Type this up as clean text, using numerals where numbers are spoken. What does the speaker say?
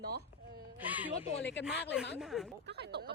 เนาะ คิดว่าตัวเล็กกันมากเลยมั้งก็ใครตกก็